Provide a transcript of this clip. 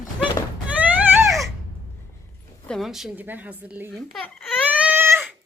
Tamam, şimdi ben hazırlayayım.